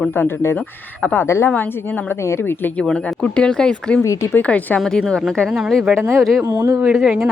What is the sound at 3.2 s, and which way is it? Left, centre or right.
Speech, left.